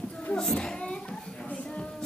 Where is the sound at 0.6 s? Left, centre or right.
Left.